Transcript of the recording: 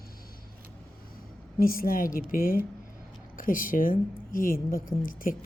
Misler gibi kışın yiyin. Bakın tek.